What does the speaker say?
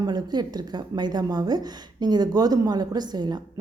அளவுக்கு எடுத்திருக்கேன் மைதா மாவு. நீங்கள் இதை கோதுமை மாவில் கூட செய்யலாம்.